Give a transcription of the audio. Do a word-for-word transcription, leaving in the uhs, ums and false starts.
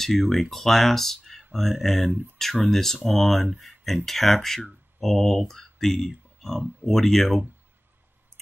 To a class uh, and turn this on and capture all the um, audio.